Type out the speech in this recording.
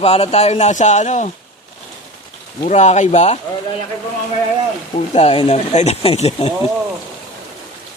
Para tayo nasa ano, Boracay ba? Oh, lalaki pa mamaya yan. Puta, ina, patay tayo dyan. Oo.